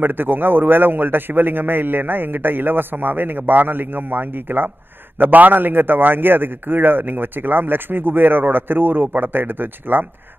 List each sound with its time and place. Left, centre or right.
0.0 s a man's voice: right